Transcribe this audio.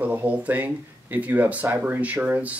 For the whole thing. If you have cyber insurance,